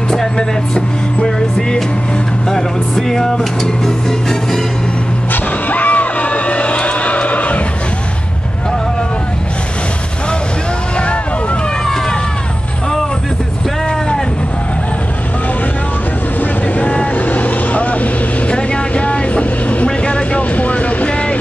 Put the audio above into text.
10 minutes. Where is he? I don't see him. Uh-oh. Oh no! Oh, this is bad. Oh no, this is really bad. Hang on, guys. We gotta go for it, okay?